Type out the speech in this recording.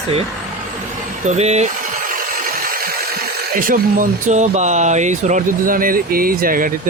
তবে এসব মঞ্চ বা এই সোহরাওয়ার্দী উদ্যানের এই জায়গাটিতে।